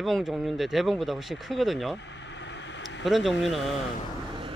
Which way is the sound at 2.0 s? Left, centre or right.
Left.